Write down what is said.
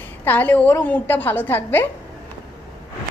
তাহলে ওরও মুডটা ভালো থাকবে।